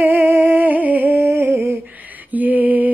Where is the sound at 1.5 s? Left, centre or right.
Right.